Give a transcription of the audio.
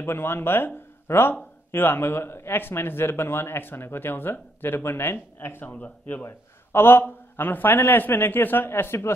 0.1 भयो र यो हाम्रो x minus 0.1 x भनेको कति आउँछ? 0.9 x आउँछ। यो भयो। अब हाम्रो फाइनल एसपी भनेको के छ? SC plus.